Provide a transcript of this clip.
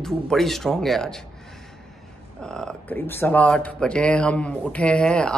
धूप बड़ी स्ट्रांग है आज। करीब 8:15 बजे हम उठे हैं।